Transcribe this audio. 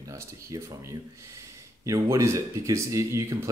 Nice to hear from you. You know, what is it? Because you can